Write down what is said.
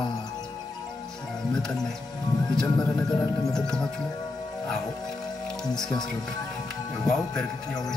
መጠን ላይ የጨመረ ነገር አለ መጠጥ ውሃችሁ ላይ? አዎ። እስኪ ያስረዱ። ውሃው በእርግጥ ያው።